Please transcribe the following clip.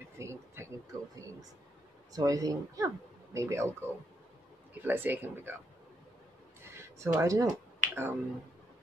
I think technical things. So I think, yeah, maybe I'll go if, let's say, I can wake up. So I don't know.